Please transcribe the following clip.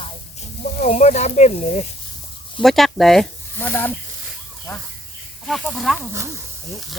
มาเอามาดามเบนนี่ บ่จักได มาดาม